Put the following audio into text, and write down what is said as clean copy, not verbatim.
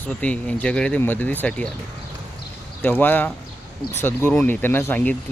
सरस्वती यांच्याकडे ते मदतीसाठी आले. तेव्हा सद्गुरूंनी त्यांना सांगितलं.